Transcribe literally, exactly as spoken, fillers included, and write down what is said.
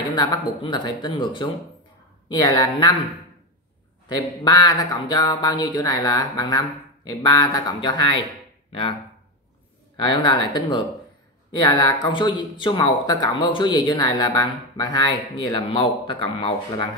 Chúng ta bắt buộc chúng ta phải tính ngược xuống. Như vậy là năm thì ba ta cộng cho bao nhiêu chỗ này là bằng năm, thì ba ta cộng cho hai. Đó. Rồi chúng ta lại tính ngược. Như vậy là con số số một ta cộng với con số gì chỗ này là bằng bằng hai, như vậy là một ta cộng một là bằng.